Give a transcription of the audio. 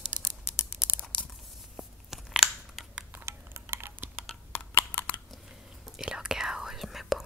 Y lo que hago es me pongo.